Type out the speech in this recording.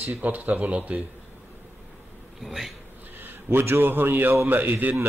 Contre ta volonté. Oui. وجوه يومئذ.